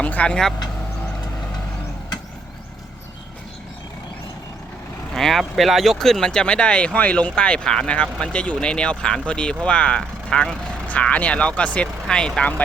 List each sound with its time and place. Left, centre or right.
0.0 s speech: centre
5.1 s speech: centre